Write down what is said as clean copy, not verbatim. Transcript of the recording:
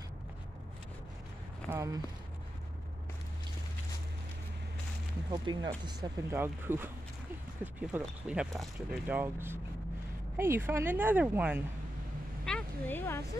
I'm hoping not to step in dog poo because people don't clean up after their dogs. Hey, you found another one. Actually, lots of